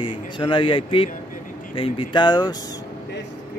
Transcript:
Zona VIP de invitados.